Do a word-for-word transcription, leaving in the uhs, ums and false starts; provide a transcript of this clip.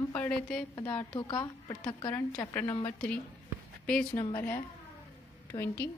हम पढ़ रहे थे पदार्थों का पृथक्करण, chapter number three, page number है ट्वेंटी।